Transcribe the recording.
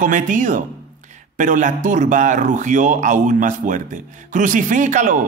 Cometido. Pero la turba rugió aún más fuerte. ¡Crucifícalo!